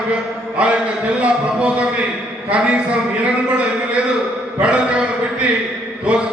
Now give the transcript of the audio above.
ఆ యొక్క జిల్లా ప్రపోజల్ని కనీసం వినను కూడా వినలేదు, పెడచెవిన పెట్టి.